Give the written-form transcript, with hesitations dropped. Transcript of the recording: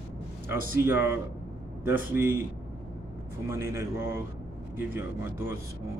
I'll see y'all definitely for Monday Night Raw. Give y'all my thoughts on.